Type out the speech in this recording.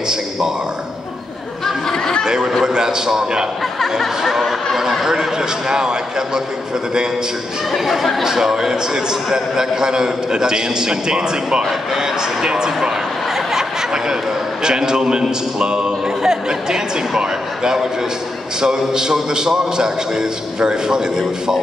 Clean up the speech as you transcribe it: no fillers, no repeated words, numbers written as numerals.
Dancing bar. They would put that song on. And so when I heard it just now, I kept looking for the dancers. So it's that kind of... A dancing bar. Dancing bar. Dancing bar. Like a gentleman's club. A dancing bar. That would just... So the songs actually is very funny. They would follow.